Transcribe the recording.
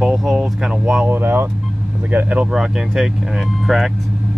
Bolt holes kind of wallowed out because I got Edelbrock intake and it cracked.